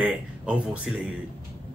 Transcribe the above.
Mais on voit aussi les.